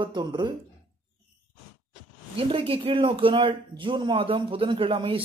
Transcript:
21. இன்றைக்கு கீழ்நோக்கு நாள், ஜூன் மாதம் புதன்கிழமை.